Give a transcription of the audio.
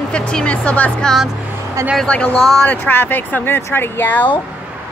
15 minutes till bus comes, and there's like a lot of traffic, so I'm gonna try to yell.